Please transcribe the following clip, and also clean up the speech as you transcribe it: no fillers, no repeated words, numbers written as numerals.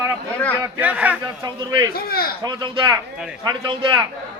12, 12.75, 13, 14.5, 14 रुपये, 14.25, 14.5.